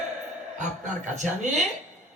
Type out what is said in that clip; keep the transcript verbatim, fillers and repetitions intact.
আপনার কাছে আমি।